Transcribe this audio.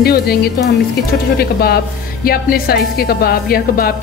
हो जाएंगे तो हम इसके छोटे छोटे कबाब या अपने साइज़ के कबाब या कबाब।